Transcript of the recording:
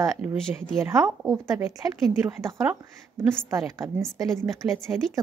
الوجه ديالها، وبطبيعة الحال كندير واحدة أخرى بنفس الطريقة. بالنسبة لهاد المقلاة هذه.